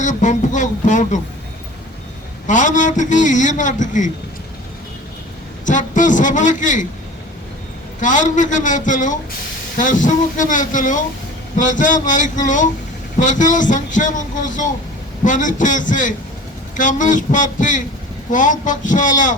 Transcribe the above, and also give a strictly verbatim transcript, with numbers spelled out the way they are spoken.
పంపుకోకపోవటం. ఆనాటికి ఈనాటికి చట్టసభలకి కార్మిక నేతలు, కర్షక నేతలు, ప్రజా నాయకులు, ప్రజల సంక్షేమం కోసం పనిచేసే కమ్యూనిస్ట్ పార్టీ వామపక్షాల.